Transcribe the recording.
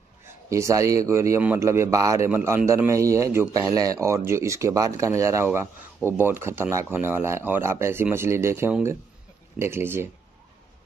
ये सारी एक्वेरियम मतलब ये बाहर है, मतलब अंदर में ही है जो पहले है, और जो इसके बाद का नज़ारा होगा वो बहुत खतरनाक होने वाला है। और आप ऐसी मछली देखे होंगे, देख लीजिए।